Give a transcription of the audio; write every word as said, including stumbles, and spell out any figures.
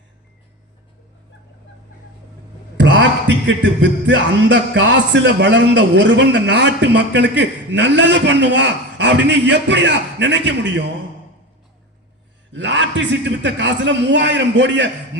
Black ticket with அந்த காசுல வளர்ந்த ஒருவன் இந்த நாட்டு மக்களுக்கு நல்லது பண்ணுவான் அப்படின்னு எப்படியா நினைக்க முடியும்? லாட்டரி சீட்டு வித்த காசுல மூவாயிரம் கோடியை.